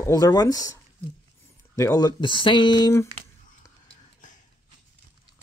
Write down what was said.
Older ones. They all look the same.